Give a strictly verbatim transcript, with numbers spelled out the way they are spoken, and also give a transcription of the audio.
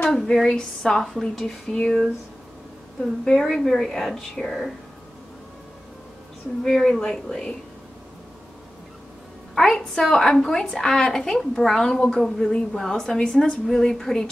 I'm gonna very softly diffuse the very, very edge here. Just very lightly. Alright, so I'm going to add, I think brown will go really well, so I'm using this really pretty